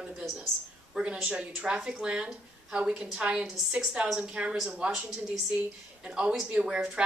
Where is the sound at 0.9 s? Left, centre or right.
Centre.